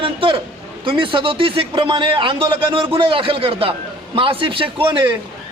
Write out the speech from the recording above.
नंतर तुम्ही 37(1) प्रमाणे आंदोलकांवर गुन्हा दाखल करता. मग आसिफ शेख कोण आहे?